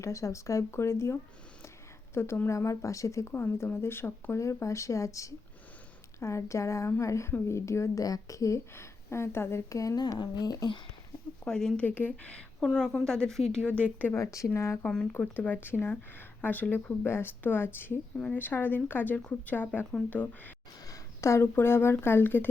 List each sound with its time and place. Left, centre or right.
0.0 s a woman's voice: left
3.3 s a woman's voice: left
10.0 s speech: left
11.4 s speech: centre
11.9 s speech: left
12.5 s speech: centre
14.1 s a woman's voice: left
15.1 s speech: left
20.8 s speech: left